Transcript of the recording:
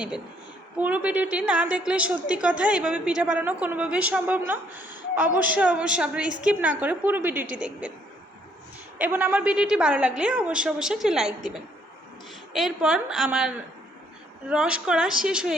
নেবেন। পুরো ভিডিওটি না দেখলে সত্যি কথা এভাবে পিঠা বানানো কোনোভাবেই সম্ভব না। অবশ্যই অবশ্যই আপনারা স্কিপ না করে পুরো ভিডিওটি দেখবেন এবং আমার ভিডিওটি ভালো লাগলে অবশ্যই অবশ্যই একটি লাইক দিবেন। এরপর আমার রস করা শেষ হয়ে।